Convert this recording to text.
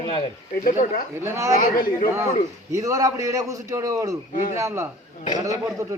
ఎడ్లతోట? ఎడ్ల నాగలి. రొప్పుడు. ఇదివరకు అప్పుడు ఈడే కూర్చుంటేవాడు వాడు ఈ గ్రామంలో గడలు పడుతుంటాడు.